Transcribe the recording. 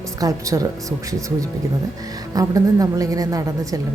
Sculpture സൂചിപ്പിക്കുന്നത്. അവിടെ നിന്ന് നമ്മളിങ്ങനെ നടന്ന് ചെല്ലുമ്പോൾ.